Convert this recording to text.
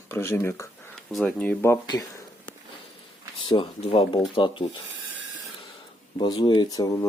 Прижим як в задньої бабки. Все, два болта тут. Базується вона.